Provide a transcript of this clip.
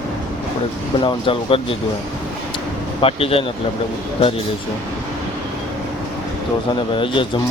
આપણે બનાવવાનું ચાલુ કરી દીધું હોય, પાકી જાય ને એટલે આપણે ઉતારી લઈશું. તો છે ને ભાઈ, હજી.